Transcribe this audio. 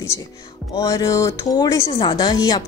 दीजिए। और थोड़े से ज़्यादा ही आप।